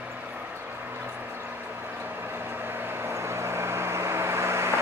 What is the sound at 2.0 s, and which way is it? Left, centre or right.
Vehicle, right.